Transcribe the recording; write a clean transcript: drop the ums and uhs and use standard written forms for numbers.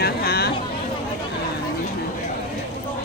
นะคะ นี่ค่ะ